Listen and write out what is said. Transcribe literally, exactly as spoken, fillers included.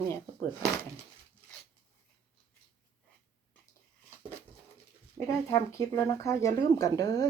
เนี่ยก็เปิดไฟกัน ไม่ได้ทำคลิปแล้วนะคะ อย่าลืมกันเด้อ